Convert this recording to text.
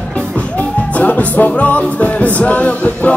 Zabierz z powrotem zamiotny.